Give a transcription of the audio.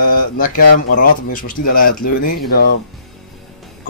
Nekem a rat, és most ide lehet lőni, ide a.